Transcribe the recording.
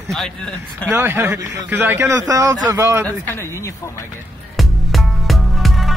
I didn't. No, because I kind of thought about. That's kind of uniform, I guess.